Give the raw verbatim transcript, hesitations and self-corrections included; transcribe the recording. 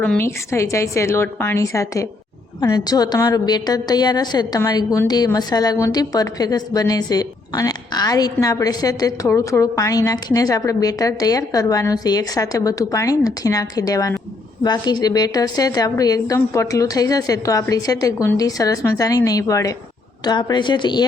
Mix થઈ જાય છે લોટ પાણી સાથે. અને જો તમારું બેટર તૈયાર હશે, તમારી ગુંદી, મસાલા ગુંદી પરફેક્ટ જ બને છે. અને આ રીતના આપણે છે તે થોડું થોડું પાણી નાખીને જ આપણે બેટર તૈયાર કરવાનું છે. એકસાથે બધું પાણી નથી નાખી દેવાનું. બાકી બેટર છે તે આપણું એકદમ પતલું થઈ જશે તો આપણી છે તે ગુંદી સરસ મજાની નહીં પડે. તો આપણે છે તે.